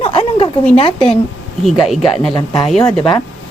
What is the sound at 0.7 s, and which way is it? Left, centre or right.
Speech, left.